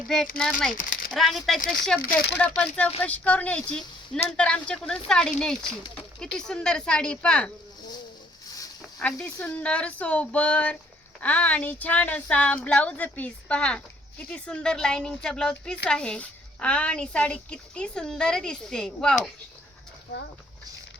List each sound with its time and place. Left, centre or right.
0.1 s speech: centre
2.6 s a woman's voice: centre
8.8 s a sound: centre
9.4 s a woman's voice: centre